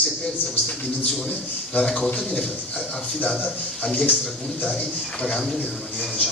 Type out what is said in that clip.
Si è persa questa dimensione, la raccolta viene affidata agli extracomunitari pagandoli nella maniera, diciamo,